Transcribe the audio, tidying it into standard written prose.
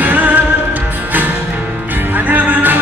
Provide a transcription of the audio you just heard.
I never.